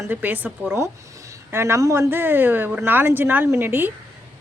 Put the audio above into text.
வந்து பேச போகிறோம். நம்ம வந்து ஒரு 4-5 நாள் முன்னாடி.